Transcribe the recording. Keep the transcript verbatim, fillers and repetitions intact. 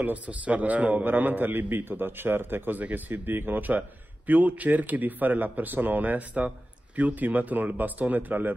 Lo sto Guarda, sono veramente allibito da certe cose che si dicono, cioè più cerchi di fare la persona onesta, più ti mettono il bastone tra le